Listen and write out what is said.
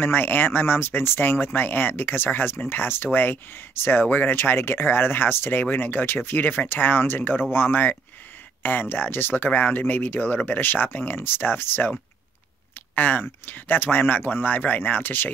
And my aunt, my mom's been staying with my aunt because her husband passed away. So we're going to try to get her out of the house today. We're going to go to a few different towns and go to Walmart and just look around and maybe do a little bit of shopping and stuff. So that's why I'm not going live right now to show